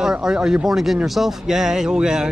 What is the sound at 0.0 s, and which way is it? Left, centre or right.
Speech, centre.